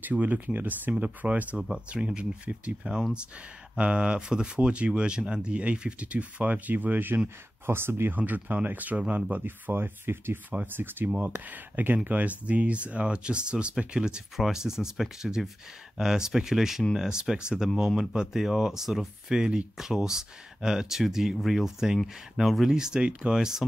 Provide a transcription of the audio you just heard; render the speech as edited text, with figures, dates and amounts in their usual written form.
We're looking at a similar price of about £350 for the 4G version, and the A52 5G version possibly £100 extra, around about the 550, 560 mark. Again, guys, these are just sort of speculative prices and speculative speculation specs at the moment, but they are sort of fairly close to the real thing. Now, release date, guys, some